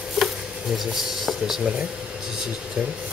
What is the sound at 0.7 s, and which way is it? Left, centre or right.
Speech, centre.